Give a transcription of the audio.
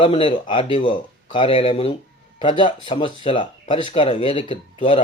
Palamaner RDO కార్యాలయమును ప్రజా సమస్యల పరిష్కార వేదిక ద్వారా.